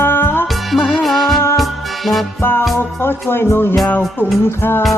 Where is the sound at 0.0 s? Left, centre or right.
Left.